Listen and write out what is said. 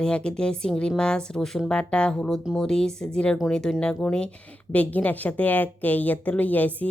হ্যাকে দিয়ে চিংড়ি মাছ, রসুন বাটা, হলুদ মরিচ, জিরার গুঁড়ি, ধনিয়ার গুঁড়ি বেগিন একসাথে এক ইয়েতে লইয়া আইছি।